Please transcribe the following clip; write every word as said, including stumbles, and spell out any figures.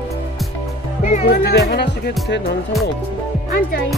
어, 그럼 니네 하나씩 해도 돼? 나는 상관없어. 앉아.